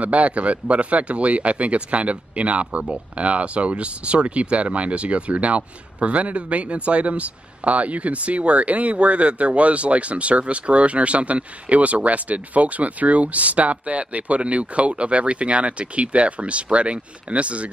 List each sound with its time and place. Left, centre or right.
0.0 s speech: right